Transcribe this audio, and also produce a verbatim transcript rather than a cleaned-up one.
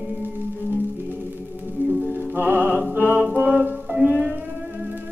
А запах.